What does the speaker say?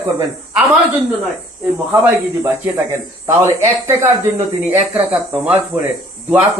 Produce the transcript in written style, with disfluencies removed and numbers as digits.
করবেন, আমার জন্য নয়। এই মহাবাই যদি বাঁচিয়ে থাকেন তাহলে 1 টাকার জন্য তিনি 1 রাকাত নামাজ পড়ে দোয়া।